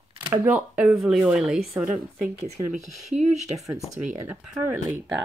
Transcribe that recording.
I'm not overly oily, so I don't think it's going to make a huge difference to me. And apparently that